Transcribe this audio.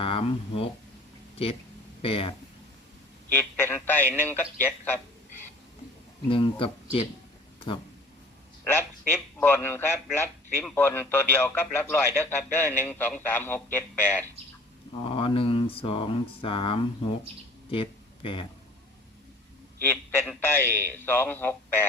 3 6 7 8 ขีดเส้นใต้1กับ7ครับ 1กับ7ครับ หลักสิบบนครับหลักสิบบนตัวเดียวกับหลักร้อยเด้อครับเด้อ1 2 3 6 7 8 อ๋อ1 2 3 6 7 8 ขีดเส้นใต้2 6 8